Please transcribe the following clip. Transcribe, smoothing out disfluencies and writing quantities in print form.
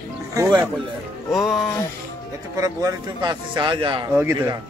Oh. Itu perempuan itu kasih saja. Oh gitu. Bilang.